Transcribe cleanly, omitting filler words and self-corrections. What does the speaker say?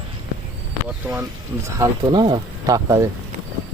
বর্তমান ঝাল তো না টাকা।